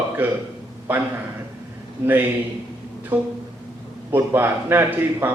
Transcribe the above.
เกิดปัญหาในทุกบทบาทหน้าที่ความ